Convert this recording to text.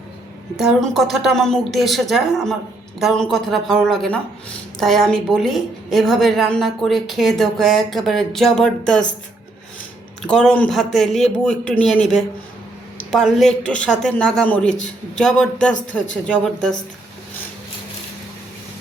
দারুণ কথাটা আমার মুখ দিয়ে এসে যায়, আমার দারুণ কথাটা ভালো লাগে না, তাই আমি বলি এভাবে রান্না করে খেয়ে দেখো, একেবারে জবরদস্ত। গরম ভাতে লেবু একটু নিয়ে নিবে, পারলে একটু সাথে নাগামরিচ, জবরদস্ত হয়েছে, জবরদস্ত।